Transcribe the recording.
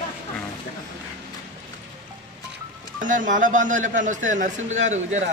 అందరు మాల బాంధవులు ఎప్పుడైనా వస్తే నరసింహులు గారు జర.